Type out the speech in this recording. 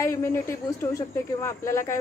Immunity boost होऊ शकते किंवा आपल्याला काय.